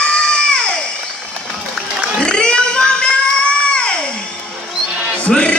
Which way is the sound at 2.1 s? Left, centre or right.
Left.